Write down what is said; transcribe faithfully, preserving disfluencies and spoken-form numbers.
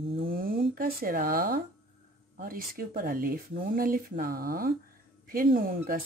नून का सिरा और इसके ऊपर अलिफ, नून अलिफ ना, फिर नून का।